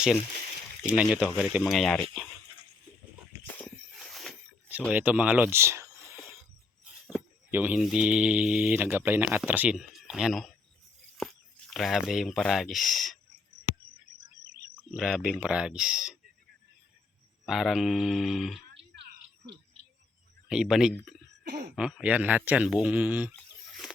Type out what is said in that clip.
Tingnan nyo to, ganito yung mangyayari. So ito mga lods, yung hindi nag-apply ng atrazine. Ayan oh. Grabe yung paragis. Grabe yung paragis. Parang naibanig. Oh, ayan lahat yan, buong.